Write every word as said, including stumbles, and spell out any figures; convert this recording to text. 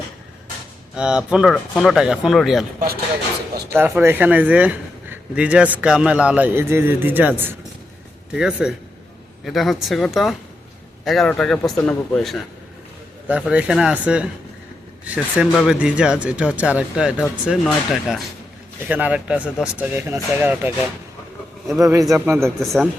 পনেরো পনেরো টাকা, পনেরো রিয়াল। তারপরে এখানে যে দিজাজ কামেল আলাই, এই যে যে দিজাজ, ঠিক আছে, এটা হচ্ছে কত? এগারো টাকা পঁচানব্বই পয়সা। তারপরে এখানে আছে সে সেমভাবে দিজাজ, এটা হচ্ছে আরেকটা, এটা হচ্ছে নয় টাকা। এখানে আরেকটা আছে দশ টাকা, এখানে আছে এগারো টাকা। এভাবেই যে আপনারা দেখতেছেন।